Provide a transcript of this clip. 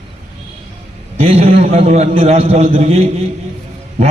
దేశంలో ఉన్నటువంటి అన్ని రాష్ట్రాలు తిరిగి.